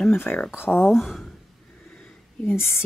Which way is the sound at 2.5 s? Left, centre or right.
Left.